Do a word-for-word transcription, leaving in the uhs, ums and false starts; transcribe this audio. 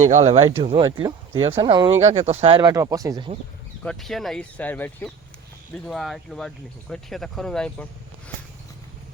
કાલે વાઢ્યું હતું એટલું જે છે ને, હું કાં કે તો સાયર વાટવા પછી જઈ ઘટીએ ને, ઈ સાયર વાટ્યું. બીજું આ એટલું વાઢ લીધું, ઘટીએ તો ખરું નહીં પણ.